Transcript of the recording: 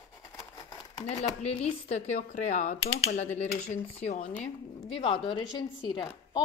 Nella playlist che ho creato, quella delle recensioni, vi vado a recensire.